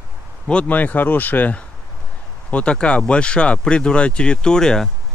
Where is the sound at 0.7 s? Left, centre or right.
Left.